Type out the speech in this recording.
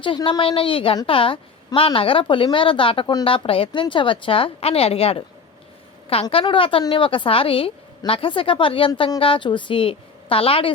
చిహ్నమైన ఈ గంట మా నగర పొలిమేర దాటకుండా ప్రయత్నించవచ్చా అని అడిగాడు. కంకణుడు అతన్ని ఒకసారి నఖశిఖ పర్యంతంగా చూసి తలాడి.